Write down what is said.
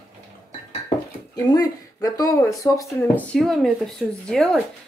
И мы готовы собственными силами это все сделать.